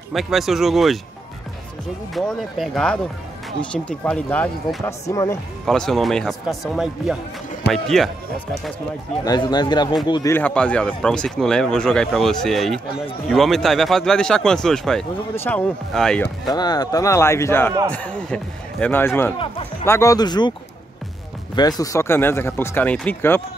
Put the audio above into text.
Como é que vai ser o jogo hoje? Vai ser um jogo bom, né? Pegado. Os times têm qualidade, vão pra cima, né? Fala seu nome aí, rapaz. Classificação Maipia. Maipia? É, os caras conhecem como Maipia. Nós gravamos o gol dele, rapaziada. Pra você que não lembra, vou jogar aí pra você aí. É nóis, e o homem tá aí. Vai deixar quantos hoje, pai? Hoje eu vou deixar um. Aí, ó. Tá na live já. Nossa, tamo junto. É nóis, mano. Lagoa do Junco versus Só Canelas. Daqui a pouco os caras entram em campo.